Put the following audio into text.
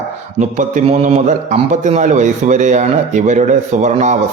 33 മുതൽ 54 വയസ്സ് വരെയാണ് ഇവരുടെ സുവർണാവസ്ഥ.